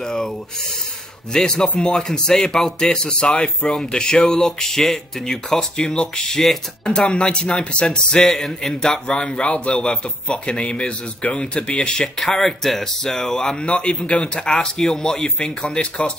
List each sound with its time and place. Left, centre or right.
0.0 s speech: centre
1.3 s speech: centre
6.9 s speech: left
8.3 s speech: centre
8.9 s speech: left
12.0 s speech: centre
15.4 s speech: left